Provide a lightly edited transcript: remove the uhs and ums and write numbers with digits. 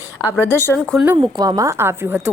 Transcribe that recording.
આ પ્રદર્શન ખુલ્લું મૂકવામાં આવ્યું હતું.